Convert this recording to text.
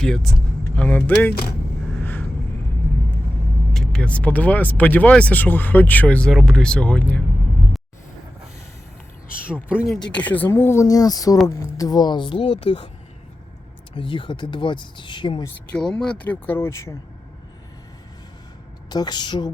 Піпець. А на день. Піпець. Сподіваюся, що хоч щось зароблю сьогодні. Що, прийняв тільки що замовлення 42 злотих. Їхати 20 з чимось кілометрів, коротше. Так що.